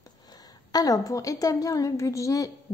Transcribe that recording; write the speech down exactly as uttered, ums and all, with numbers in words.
Alors, pour établir le budget